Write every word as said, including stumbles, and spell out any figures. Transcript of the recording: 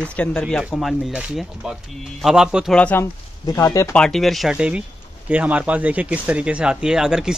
इसके अंदर भी आपको माल मिल जाती है। बाकी अब आपको थोड़ा सा हम दिखाते हैं पार्टी वेयर शर्टें भी कि हमारे पास देखिए किस तरीके से आती है। अगर किसी।